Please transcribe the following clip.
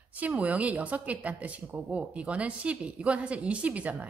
10 모형이 6개 있다는 뜻인 거고 이거는 12. 이건 사실 20이잖아요.